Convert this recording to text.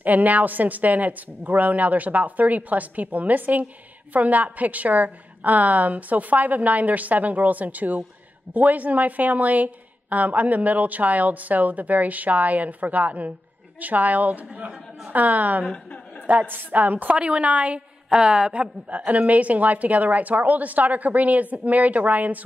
And now since then it's grown. Now there's about 30 plus people missing from that picture. So 5 of 9, there's 7 girls and 2 boys in my family. I'm the middle child, so the very shy and forgotten child. That's Claudio and I have an amazing life together, right? So our oldest daughter, Cabrini, is married to Ryan.